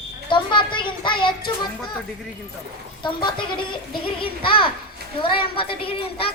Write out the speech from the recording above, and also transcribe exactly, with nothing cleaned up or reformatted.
ತೊಂಬತ್ತಕ್ಕಿಂತ ಹೆಚ್ಚು ಮತ್ತು ತೊಂಬತ್ತು ಡಿಗ್ರಿಗಿಂತ ತೊಂಬತ್ತು ಡಿಗ್ರಿಗಿಂತ ನೂರ ಎಂಬತ್ತು ಡಿಗ್ರಿಗಿಂತ.